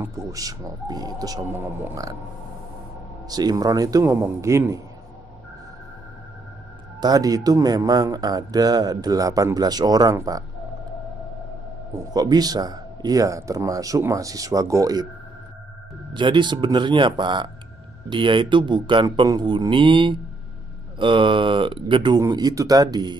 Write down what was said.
Kampus ngopi itu omong-omongan. Si Imron itu ngomong gini, tadi itu memang ada 18 orang, Pak. Oh, kok bisa? Iya, termasuk mahasiswa goib. Jadi sebenarnya, Pak, dia itu bukan penghuni gedung itu tadi.